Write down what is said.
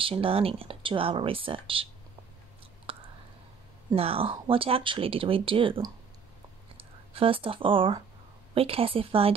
Machine learning to our research. Now, what actually did we do? First of all, we classified